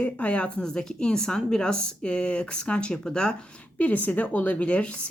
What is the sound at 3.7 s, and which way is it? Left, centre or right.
Speech, left.